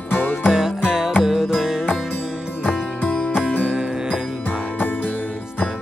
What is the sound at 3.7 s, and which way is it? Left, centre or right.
Music, centre.